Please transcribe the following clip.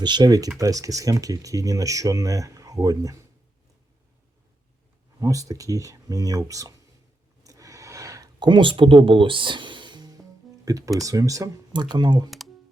Дешеві китайські схемки, які ні на що не годні. Ось такий міні-упс. Кому сподобалось, підписуємося на канал.